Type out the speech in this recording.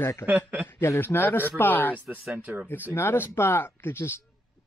Exactly. Yeah, there's not a spot. Is the center of the Big It's not a Bang. spot that just